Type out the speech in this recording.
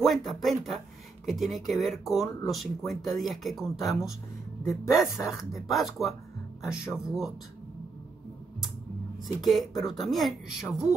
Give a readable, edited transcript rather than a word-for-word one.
Penta, que tiene que ver con los 50 días que contamos de Pesach, de Pascua, a Shavuot. Así que, pero también Shavuot.